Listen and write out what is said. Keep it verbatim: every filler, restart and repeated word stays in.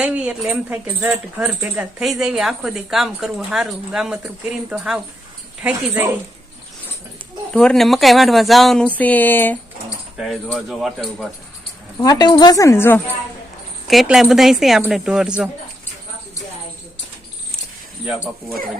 આવી એટલે એમ થાય કે ઝટ ઘર ભેગા થઈ જાય. આખો દી કામ કરવું સારું, ગામતરું કરીને તો હાવ થાકી જાય. ઢોરને મકાઈ વાઢવા જવાનું છે. જો વાટે ઉભા છે. વાટે ઊભા છે ને, જો કેટલાય બધા છે આપણે ઢોર જો. યા બાપુ વાટવા.